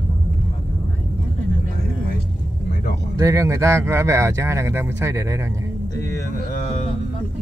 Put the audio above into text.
Máy đỏ. Đây là người ta đã về ở chứ hay là người ta mới xây để đây đâu nhỉ? Thì,